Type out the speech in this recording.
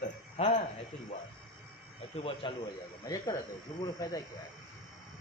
हाँ, एक एक बार चालू हो जाएगा। मजा कर रहा था, झूठ बोले फायदा क्या है?